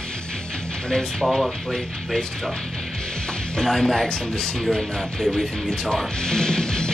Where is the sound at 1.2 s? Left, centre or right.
Centre.